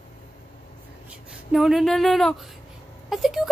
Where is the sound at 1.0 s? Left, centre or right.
Centre.